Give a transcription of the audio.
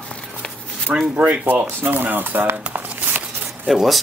Spring break while it's snowing outside. It was.